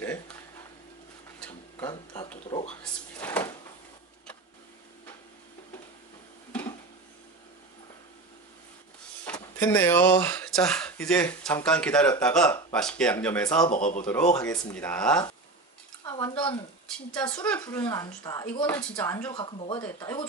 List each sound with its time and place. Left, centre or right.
1.4 s a sound: centre
9.2 s speech: centre
13.7 s speech: left
14.3 s a woman's voice: centre
16.0 s a sound: centre
16.8 s a woman's voice: centre